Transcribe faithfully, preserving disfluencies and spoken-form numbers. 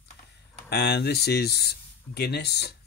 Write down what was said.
And this is Guinness.